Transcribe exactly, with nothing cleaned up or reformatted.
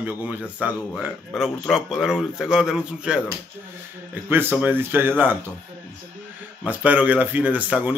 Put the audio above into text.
Come c'è stato, eh? Però purtroppo da noi queste cose non succedono e questo mi dispiace tanto, ma spero che la fine di questa agonia.